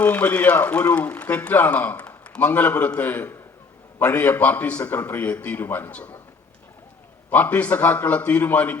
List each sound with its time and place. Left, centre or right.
0.0 s a man's voice: left
7.3 s a man's voice: left